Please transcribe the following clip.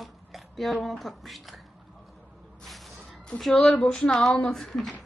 Bir ara ona takmıştık. Bu kiloları boşuna almadım.